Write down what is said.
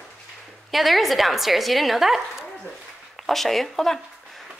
Yeah, there is a downstairs. You didn't know that? Where is it? I'll show you. Hold on.